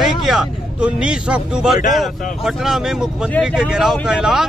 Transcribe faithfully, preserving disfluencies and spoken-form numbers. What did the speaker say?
नहीं किया तो उन्नीस अक्टूबर को पटना में मुख्यमंत्री के घेराव का ऐलान।